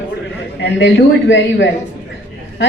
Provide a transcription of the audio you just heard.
And they'll do it very well.